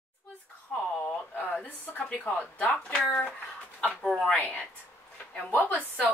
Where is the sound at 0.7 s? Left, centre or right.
Centre.